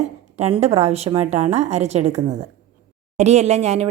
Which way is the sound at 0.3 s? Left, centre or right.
Centre.